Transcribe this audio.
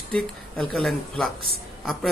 Alkaline flux. আপনারা।